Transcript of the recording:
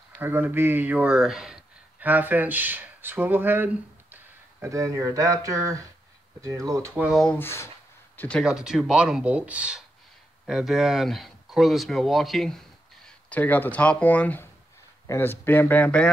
Are going to be your half-inch swivel head, and then your adapter, and then your little 12 to take out the two bottom bolts, and then cordless Milwaukee, take out the top one, and it's bam, bam, bam.